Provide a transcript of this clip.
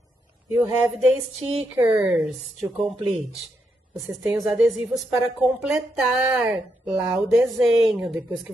You have the stickers to complete. Vocês têm os adesivos para completar lá o desenho, depois que